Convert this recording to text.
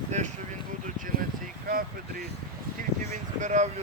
Те, що він, будучи на цій кафедрі, скільки він збирав людей.